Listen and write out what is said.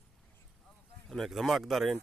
અને એક ધમાકદાર.